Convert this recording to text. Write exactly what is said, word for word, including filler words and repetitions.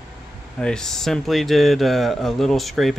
I simply did a, a little scraping.